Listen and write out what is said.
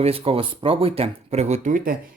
Обов'язково спробуйте, приготуйте.